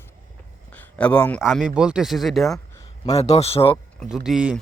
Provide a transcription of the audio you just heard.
এবং আমি বলতেছি যেটা, মানে দর্শক যদি।